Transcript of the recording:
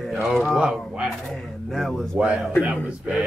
Oh, wow. Man, that was bad. That was bad.